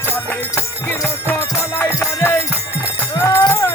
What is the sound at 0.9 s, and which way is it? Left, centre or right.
Music, left.